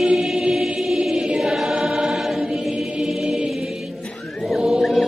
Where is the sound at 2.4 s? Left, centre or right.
Centre.